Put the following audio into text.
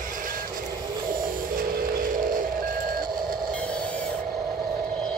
(no speech)